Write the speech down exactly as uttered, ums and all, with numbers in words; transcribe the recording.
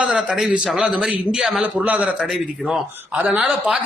தடை விதிச்சாங்களோ அந்த மாதிரி இந்தியா மேல பொருளாதார தடை விதிக்கணும். அதனால பாகிஸ்தான்.